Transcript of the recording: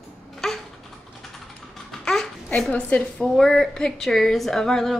I posted 4 pictures of our little